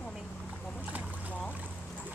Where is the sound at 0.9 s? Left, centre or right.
Right.